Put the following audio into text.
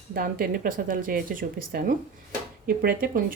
దాంతో ఎన్ని ప్రసాదాలు చేయొచ్చో చూపిస్తాను. ఇప్పుడైతే కొంచెం.